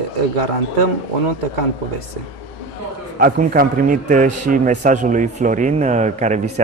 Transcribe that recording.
Garantăm o nuntă ca în poveste. Acum că am primit și mesajul lui Florin, care vi se